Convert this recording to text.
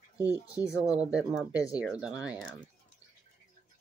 He's a little bit more busier than I am.